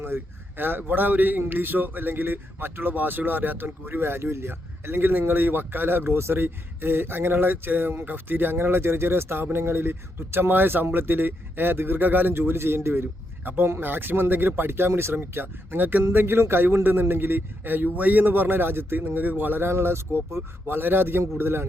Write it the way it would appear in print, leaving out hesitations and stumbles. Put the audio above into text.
ഇവിടെ ഒരു ഇംഗ്ലീഷോ അല്ലെങ്കിൽ മറ്റുള്ള ഭാഷകളോ അറിയാത്തവർക്ക് ഒരു വാല്യൂ ഇല്ല. അല്ലെങ്കിൽ നിങ്ങൾ ഈ വക്കാല, ഗ്രോസറി, അങ്ങനെയുള്ള കഫ്തീരിയ, അങ്ങനെയുള്ള ചെറിയ ചെറിയ സ്ഥാപനങ്ങളിൽ തുച്ഛമായ ശമ്പളത്തിൽ ദീർഘകാലം ജോലി ചെയ്യേണ്ടി വരും. അപ്പം മാക്സിമം എന്തെങ്കിലും പഠിക്കാൻ വേണ്ടി ശ്രമിക്കുക. നിങ്ങൾക്ക് എന്തെങ്കിലും കഴിവുണ്ടെന്നുണ്ടെങ്കിൽ UAE എന്ന് പറഞ്ഞ രാജ്യത്ത് നിങ്ങൾക്ക് വളരാനുള്ള സ്കോപ്പ് വളരെയധികം കൂടുതലാണ്.